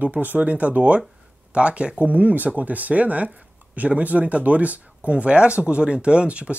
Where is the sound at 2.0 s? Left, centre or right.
Right.